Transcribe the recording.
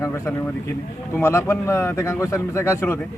गांगोश तालमीमध्ये केली. तुम्हाला पण त्या गांगोश तालमीचा एक आशीर्वाद आहे.